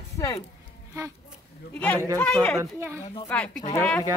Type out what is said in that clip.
Sue. You getting tired? Yeah. Right, be careful.